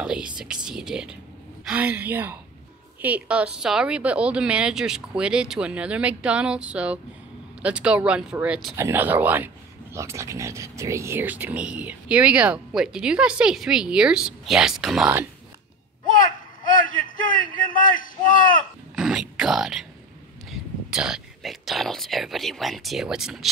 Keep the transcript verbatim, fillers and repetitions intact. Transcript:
Succeeded. I know. Hey, uh, sorry, but all the managers quitted to another McDonald's, so let's go run for it. Another one. Looks like another three years to me. Here we go. Wait, did you guys say three years? Yes, come on. What are you doing in my swamp? Oh my god. The McDonald's everybody went to was in